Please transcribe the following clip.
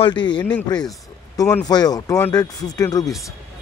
Quality ending price 215, 215 rupees.